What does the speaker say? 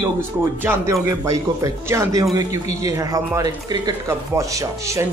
लोग इसको जानते होंगे, भाई को पहचानते होंगे, क्योंकि ये है हमारे क्रिकेट का बादशाह।